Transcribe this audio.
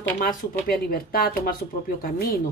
Tomar su propia libertad, tomar su propio camino.